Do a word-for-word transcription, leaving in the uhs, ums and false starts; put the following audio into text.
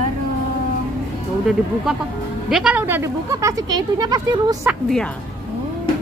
Bareng. Ya udah dibuka kok. Dia kalau udah dibuka pasti kayak itunya pasti rusak dia. Oh.